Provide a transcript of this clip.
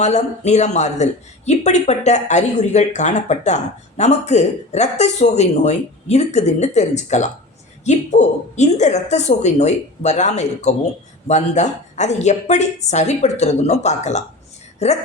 மலம் நிறம் மாறுதல், இப்படிப்பட்ட அறிகுறிகள் காணப்பட்டால் நமக்கு இரத்த சோகை நோய் இருக்குதுன்னு தெரிஞ்சுக்கலாம். இப்போ இந்த இரத்த சோகை நோய் வராமல் இருக்கவும், வந்தால் அதை எப்படி சரிப்படுத்துறதுன்னு பார்க்கலாம்.